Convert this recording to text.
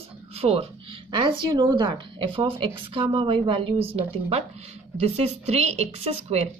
4. As you know that f of x comma y value is nothing but this is 3x square.